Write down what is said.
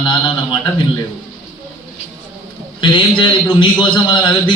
నాన్న నా మాట వినలేదు. మీరు ఏం చేయాలి ఇప్పుడు? మీకోసం మనం ఎవరి?